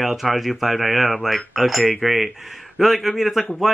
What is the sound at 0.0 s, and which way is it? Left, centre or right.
A man's voice, centre.